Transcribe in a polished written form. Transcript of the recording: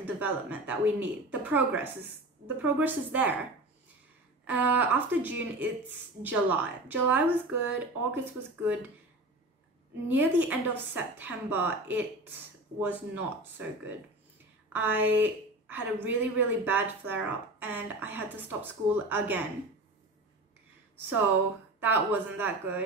Development that we need. The progress is there. After June, it's July. July was good. August was good. Near the end of September, it was not so good. I had a really, really bad flare up and I had to stop school again. So that wasn't that good.